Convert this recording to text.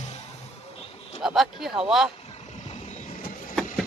বাবা কি হাওয়া।